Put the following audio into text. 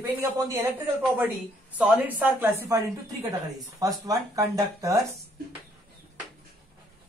Depending upon the electrical property, solids are classified into three categories. First one, conductors.